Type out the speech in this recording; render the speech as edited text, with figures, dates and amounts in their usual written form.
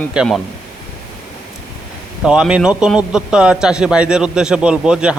কেমন। তো আমি নতুন উদ্যোক্তা চাষি ভাইদের উদ্দেশ্যে বলবো যে।